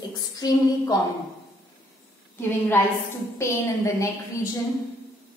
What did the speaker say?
Extremely common, giving rise to pain in the neck region.